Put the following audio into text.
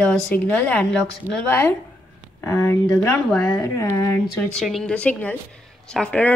The signal, analog signal wire and the ground wire, and so it's sending the signal. So after